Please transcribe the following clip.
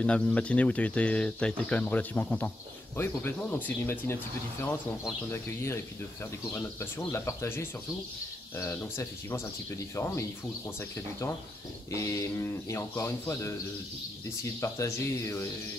Une matinée où tu as été quand même relativement content. Oui, complètement. Donc c'est des matinées un petit peu différentes où on prend le temps d'accueillir et puis de faire découvrir notre passion, de la partager surtout. Donc ça, effectivement, c'est un petit peu différent, mais il faut consacrer du temps et encore une fois, d'essayer de partager.